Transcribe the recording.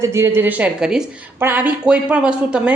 ધીરે ધીરે શેર કરીશ. પણ આવી કોઈ પણ વસ્તુ તમે